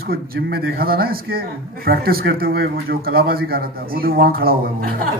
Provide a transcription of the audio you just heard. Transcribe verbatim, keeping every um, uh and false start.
इसको जिम में देखा था ना, इसके प्रैक्टिस करते हुए, वो जो कलाबाजी कर रहा था, वो तो वहाँ खड़ा हुआ है वो।